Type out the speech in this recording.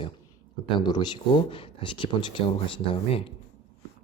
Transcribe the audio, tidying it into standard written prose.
딱 누르시고 다시 기본 측정으로 가신 다음에.